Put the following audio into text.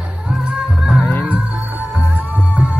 Bermain.